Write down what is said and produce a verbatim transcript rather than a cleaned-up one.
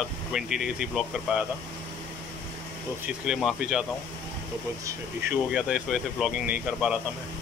Twenty days ही vlog कर पाया था, तो उस चीज़ के लिए माफ़ी चाहता हूँ। तो कुछ इशू हो गया था, इस वजह से व्लॉगिंग नहीं कर पा रहा था मैं।